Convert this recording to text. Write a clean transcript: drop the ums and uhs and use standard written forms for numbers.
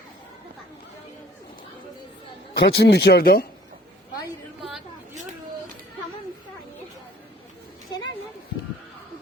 Kaçın dışarıda. Hayır Irmak, gidiyoruz. Tamam, bir saniye. Şener nerede?